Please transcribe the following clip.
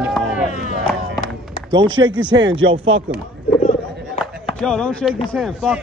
Oh my God. Don't shake his hand, Joe. Fuck him. Joe, don't shake his hand. Fuck.